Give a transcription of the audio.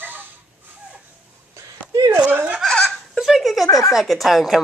You know what? Let's make it get that second time come.